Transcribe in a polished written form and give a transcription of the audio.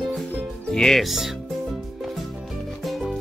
Yes.